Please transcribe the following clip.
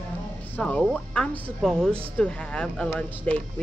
So, I'm supposed to have a lunch date.